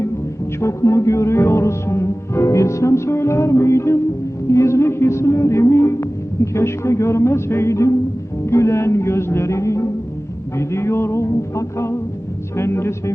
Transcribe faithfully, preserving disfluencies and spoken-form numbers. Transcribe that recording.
Çok mu görüyorsun? Bilsem söyler miydim gizli hislerimi? Keşke görmeseydim gülen gözlerini. Biliyorum fakat sen de.